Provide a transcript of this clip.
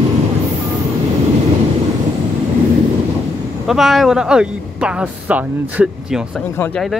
拜拜，我的2183次，进入三一空家的。